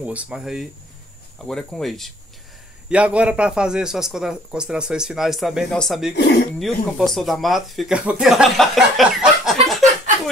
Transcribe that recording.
Osso, mas aí agora é com leite. E agora, para fazer suas considerações finais também, nosso amigo Nilton, compositor da Mata, fica à vontade.